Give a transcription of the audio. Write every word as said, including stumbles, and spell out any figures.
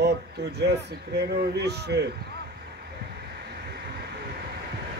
Loptu, gdje si krenuo više?